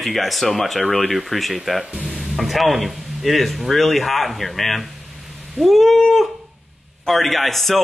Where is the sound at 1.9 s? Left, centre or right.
Right.